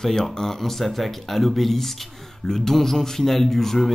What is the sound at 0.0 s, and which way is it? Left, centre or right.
A man's voice, centre.